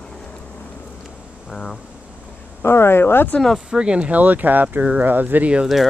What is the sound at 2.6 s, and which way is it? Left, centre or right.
Speech, left.